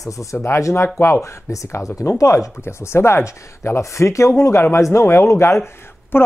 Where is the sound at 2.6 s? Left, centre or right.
Left.